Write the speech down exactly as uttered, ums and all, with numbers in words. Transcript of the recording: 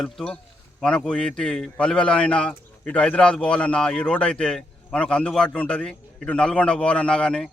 తెలుపుతూ, మనకు ఇటు పలివెల అయినా ఇటు హైదరాబాద్ పోవాలన్నా ఈ రోడ్ అయితే మనకు అందుబాటులో ఉంటుంది. ఇటు నల్గొండ పోవాలన్నా కానీ.